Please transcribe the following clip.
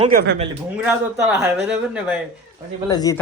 હું કે ફેમિલી ભૂંગળા તો તરા હે, બરાબર ને ભાઈ? પછી ભલે જી.